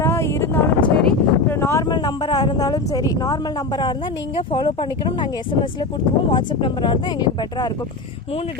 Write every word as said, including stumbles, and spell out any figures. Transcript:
இருந்தாலும் சரி, நார்மல் நம்பராக இருந்தாலும் சரி, நார்மல் நம்பராக இருந்தால் நீங்கள் ஃபாலோ பண்ணிக்கணும். நாங்கள் எஸ்எம்எஸ்ல கொடுத்துருவோம். வாட்ஸ்அப் நம்பராக இருந்தால் எங்களுக்கு பெட்டராக இருக்கும். மூணு.